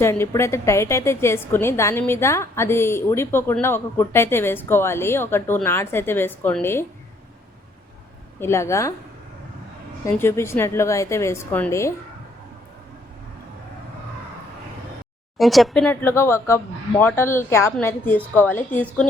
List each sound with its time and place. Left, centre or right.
0.0 s a woman's voice: centre
8.4 s a woman's voice: centre
10.1 s a woman's voice: centre
15.4 s a woman's voice: centre